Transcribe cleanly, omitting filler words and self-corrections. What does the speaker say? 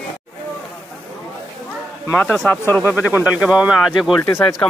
मात्र 700 रुपये प्रति क्विंटल के भाव में आज ये गोल्टी साइज का।